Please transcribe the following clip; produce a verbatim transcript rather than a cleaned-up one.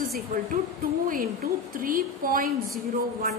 Is equal to two into three point zero one.